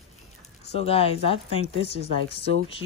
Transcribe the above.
So guys, I think this is like so cute.